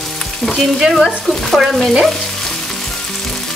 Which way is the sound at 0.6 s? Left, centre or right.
Centre.